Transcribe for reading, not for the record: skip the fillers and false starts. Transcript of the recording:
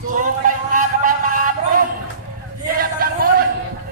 សូមបិតាកបមហាព្រហ្ម เทพទាំងបួន។